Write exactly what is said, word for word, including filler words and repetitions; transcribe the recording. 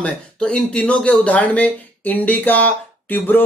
है। तो इन तीनों के उदाहरण में इंडिका, ट्यूब्रो।